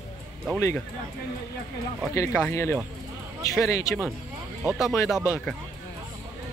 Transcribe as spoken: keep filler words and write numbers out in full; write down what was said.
Então liga. Ó aquele carrinho ali, ó. Diferente, hein, mano. Olha o tamanho da banca.